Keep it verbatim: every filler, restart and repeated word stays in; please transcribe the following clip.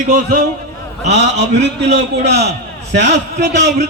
కోసం ఆ అభివృద్ధిలో కూడా శాశ్వత అభివృద్ధి.